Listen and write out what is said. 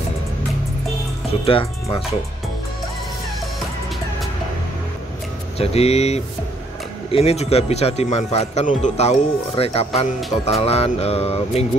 Sudah masuk. Jadi ini juga bisa dimanfaatkan untuk tahu rekapan totalan minggu.